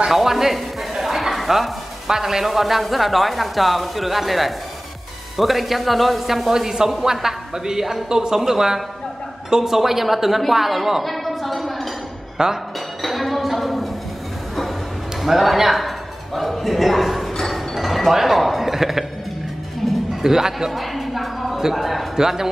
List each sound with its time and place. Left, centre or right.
0.1 s a sound: centre
2.0 s speech: centre
6.5 s a woman's voice: centre
12.4 s speech: right
13.0 s a sound: centre
15.2 s speech: centre
16.3 s a sound: centre
17.4 s music: centre
18.1 s a man's voice: centre
19.8 s music: centre
20.2 s speech: centre
20.7 s music: centre
21.7 s speech: centre
22.1 s speech: centre